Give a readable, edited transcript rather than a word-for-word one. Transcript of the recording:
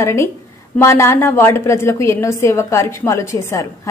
మా నాన్న వార్డు ప్రజలకు ఎన్నో సేవా కార్యక్రమాలు చేశారు.